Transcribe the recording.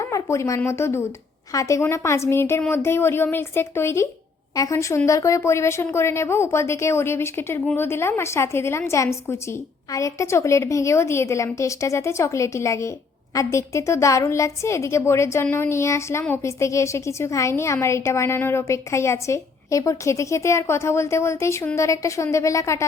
আর পরিমাণ মতো দুধ। হাতে গোনা 5 মিনিটের মধ্যেই ওরিও মিল্কশেক তৈরি। এখন সুন্দর করে পরিবেশন করে নেব। উপর দিকে ওরিও বিস্কিটের গুঁড়ো দিলাম আর সাথে দিলাম জ্যামস কুচি, আর একটা চকলেট ভেঙেও দিয়ে দিলাম, টেস্টটা যাতে চকলেটই লাগে। আর দেখতে তো দারুণ লাগছে। এদিকে বোরের জন্য নিয়ে আসলাম, অফিস থেকে এসে কিছু খাইনি, আমার এটা বানানোর অপেক্ষাই আছে। এরপর খেতে খেতে আর কথা বলতে বলতেই সুন্দর একটা সন্ধেবেলা কাটা।